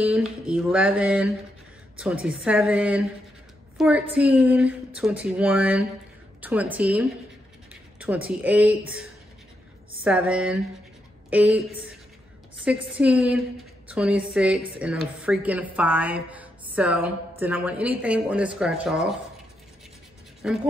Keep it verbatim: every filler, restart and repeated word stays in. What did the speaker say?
eleven, twenty-seven, fourteen, twenty-one, twenty, twenty-eight, seven, eight, sixteen, twenty-six, and a freaking five. So did not want anything on the scratch off. I'm going.